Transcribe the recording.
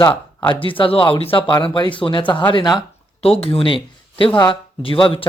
जा, आजीचा जो आवडीचा पारंपरिक सोन्याचा हार आहे ना, तो घेऊन ये. तेव्हा जीवा विचार.